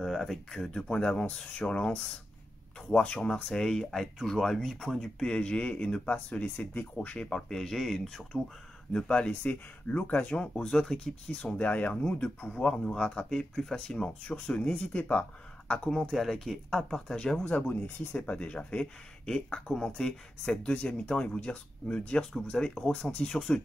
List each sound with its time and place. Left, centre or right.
0.0 s speech: centre
0.8 s speech: centre
5.2 s speech: centre
7.2 s speech: centre
8.9 s speech: centre
9.3 s speech: left
10.3 s speech: centre
11.2 s speech: left
12.6 s speech: centre
14.2 s speech: left
16.1 s speech: centre
17.6 s speech: left
18.1 s speech: left
20.4 s speech: left